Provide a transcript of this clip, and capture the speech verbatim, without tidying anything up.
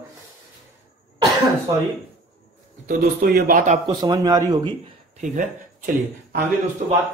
Sorry, तो दोस्तों ये बात आपको समझ में आ रही होगी, ठीक है। चलिए आगे दोस्तों बात।